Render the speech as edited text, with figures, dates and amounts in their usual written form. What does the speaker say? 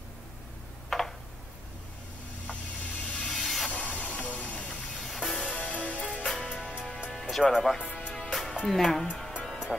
ไม่ช่วยอะไรปะ No.